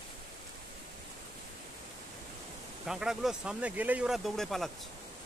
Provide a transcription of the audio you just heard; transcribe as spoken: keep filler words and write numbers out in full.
কাঁকড়াগুলো সামনে গেলেই ওরা দৌড়ে পালাচ্ছে।